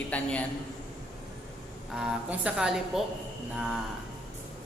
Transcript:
Kita nyo yan. Kung sakali po na